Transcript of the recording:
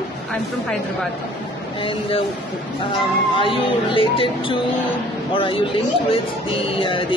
I'm from Hyderabad. And are you related to or are you linked with the